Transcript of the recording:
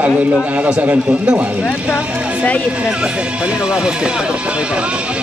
Quello che la cosa per dove? 6:36. Panino con la forchetta.